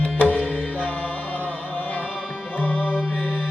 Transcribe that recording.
এলাম ভবে।